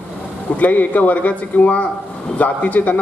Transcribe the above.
कुठल्याही एका वर्गाचे किंवा जातीचे त्यांना.